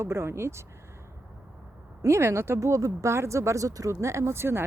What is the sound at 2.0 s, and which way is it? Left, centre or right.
Speech, right.